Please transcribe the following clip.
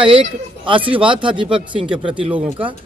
एक आशीर्वाद था दीपक सिंह के प्रति लोगों का।